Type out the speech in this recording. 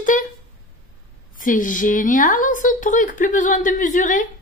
C'est génial ce truc, plus besoin de mesurer.